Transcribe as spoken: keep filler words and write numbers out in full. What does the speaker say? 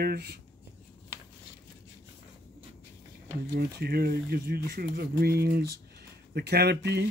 We go into here, it gives you the, the wings, the canopy.